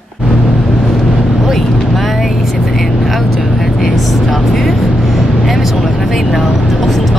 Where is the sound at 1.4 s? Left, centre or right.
Centre.